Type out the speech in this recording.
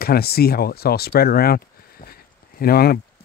Kind of see how it's all spread around. You know, I'm gonna